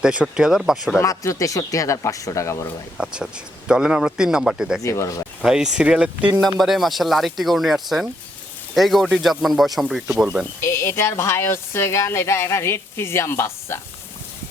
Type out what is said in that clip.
63,500 টাকা। মাত্র 63,500 টাকা বড় ভাই। আচ্ছা আচ্ছা, চলেন আমরা 3 নাম্বারটি দেখি। জি বড় ভাই। ভাই সিরিয়ালের 3 নাম্বারে মাশাআল্লাহ আরেকটি গরু নিয়ে আসছেন। এই গরুটির জাতমান বয়স সম্পর্কে একটু বলবেন। এটার ভাই হচ্ছে গান, এটা একটা রেড ফ্রিজিয়ান বাচ্চা।